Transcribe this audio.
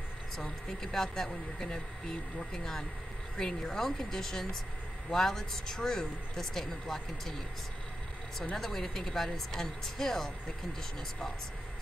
So think about that when you're going to be working on creating your own conditions. While it's true, the statement block continues. So another way to think about it is until the condition is false.